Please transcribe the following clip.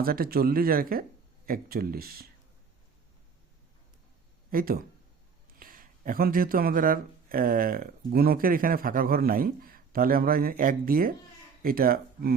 5 8 40 আর একে 41, এই তো। এখন যেহেতু আমাদের আর গুণকের এখানে ফাঁকা ঘর নাই, তাহলে আমরা 1 দিয়ে এটা।